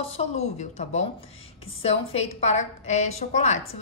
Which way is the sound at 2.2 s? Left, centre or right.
Left.